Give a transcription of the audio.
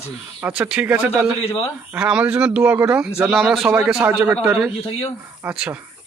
আচ্ছা ঠিক আছে তাহলে। বাবা। হ্যাঁ, আমাদের জন্য দোয়া করো যেন আমরা সবাইকে সাহায্য করতে পারি। থাকিও। আচ্ছা।